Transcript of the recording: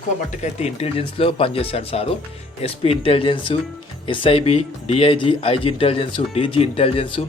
ఎక్కువ మట్టుకైతే ఇంటెలిజెన్స్లో పనిచేశాడు sir. SP intelligence, SIB, DIG, IG intelligence, DG intelligence.